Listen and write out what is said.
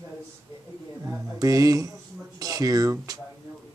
B cubed.